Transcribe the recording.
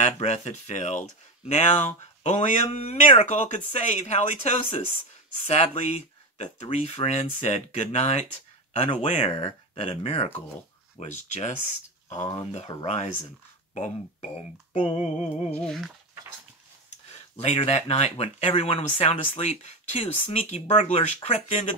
Bad breath had failed. Now, only a miracle could save Halitosis. Sadly, the three friends said goodnight, unaware that a miracle was just on the horizon. Bum, bum, bum. Later that night, when everyone was sound asleep, two sneaky burglars crept into